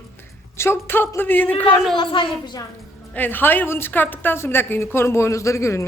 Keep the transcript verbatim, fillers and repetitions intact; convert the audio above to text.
Çok tatlı bir unicorn oldu. Masaj yapacağım. Evet, hayır, bunu çıkarttıktan sonra bir dakika, unicorn boynuzları görünmüyor.